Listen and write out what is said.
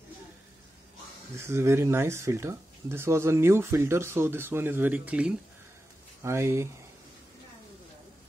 This is a very nice filter. This was a new filter, so this one is very clean. I